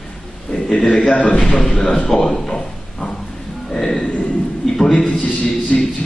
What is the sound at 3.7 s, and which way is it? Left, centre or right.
Music, centre.